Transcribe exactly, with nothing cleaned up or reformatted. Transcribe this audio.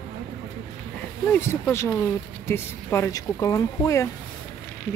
Ну и все, пожалуй, вот здесь парочку каланхоя.